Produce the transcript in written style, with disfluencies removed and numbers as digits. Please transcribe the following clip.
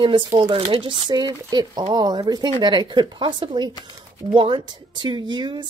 In this folder, and I just save it all, everything that I could possibly want to use.